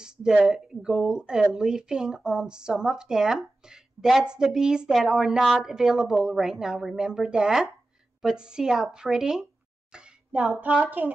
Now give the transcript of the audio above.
The gold leafing on some of them. That's the bees that are not available right now. Remember that. But see how pretty? Now, talking